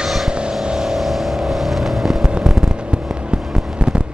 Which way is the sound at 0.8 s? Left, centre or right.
Centre.